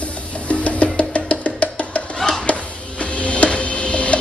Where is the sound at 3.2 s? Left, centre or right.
Left.